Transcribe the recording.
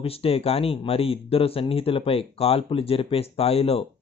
కోపిష్టే కానీ మరీ ఇద్దరు సన్నిహితులపై కాల్పులు జరిపే స్థాయిలో.